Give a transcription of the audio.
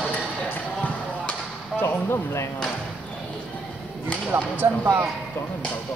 撞得唔靚啊！軟林爭霸。撞得唔夠多。